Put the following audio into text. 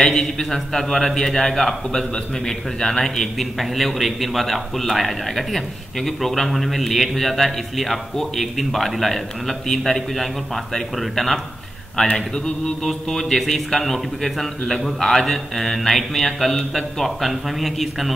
AIGGP संस्था द्वारा दिया जाएगा। आपको बस बस में बैठकर जाना है एक दिन पहले और एक दिन बाद आपको लाया जाएगा, ठीक है। क्योंकि प्रोग्राम होने में लेट हो जाता है इसलिए आपको एक दिन बाद ही लाया जाता है, मतलब 3 तारीख को जाएंगे और 5 तारीख को रिटर्न आप आ जाएंगे। तो दोस्तों जैसे ही इसका नोटिफिकेशन लगभग आज नाइट में या कल तक तो कंफर्म ही है कि इसका।